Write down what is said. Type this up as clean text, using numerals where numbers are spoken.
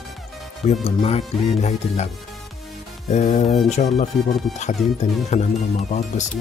بيفضل معك لنهاية اللعبة. ان شاء الله في برضو تحديين تانيين هنعملهم مع بعض بس.